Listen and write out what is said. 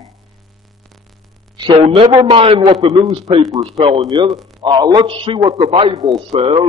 So never mind what the newspaper's telling you. Let's see what the Bible says.